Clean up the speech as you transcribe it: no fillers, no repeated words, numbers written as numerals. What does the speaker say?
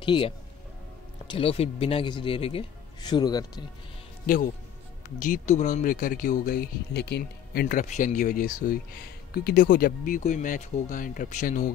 ठीक है, चलो फिर बिना किसी देरी के शुरू करते हैं। देखो, जीत तो ब्रॉन ब्रेकर की हो गई, लेकिन इंटरप्शन की वजह से हुई, क्योंकि देखो जब भी कोई मैच होगा इंटरप्शन होगा।